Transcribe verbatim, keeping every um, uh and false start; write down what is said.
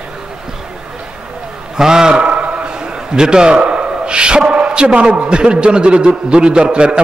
আর যেটা সবচেয়ে মানবদের জন্য যেটা জরুরি দরকার।